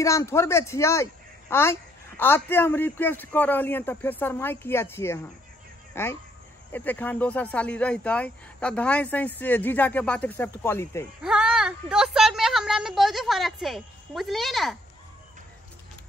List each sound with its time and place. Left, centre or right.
0.0 s speech: centre
11.2 s a woman's voice: centre